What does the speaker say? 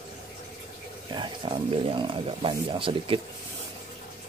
Ya, kita ambil yang agak panjang sedikit.